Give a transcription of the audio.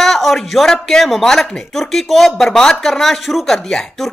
और यूरोप के ममालिक ने तुर्की को बर्बाद करना शुरू कर दिया है।